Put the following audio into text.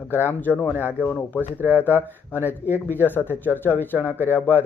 ગ્રામજનો અને આગેવાનો ઉપસ્થિત રહ્યા હતા અને એકબીજા સાથે ચર્ચા વિચારણા કર્યા બાદ.